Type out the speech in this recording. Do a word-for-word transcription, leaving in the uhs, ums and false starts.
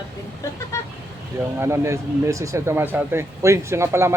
Yung ano ni Missus ito, mga diskarte. Uy, siya nga pala.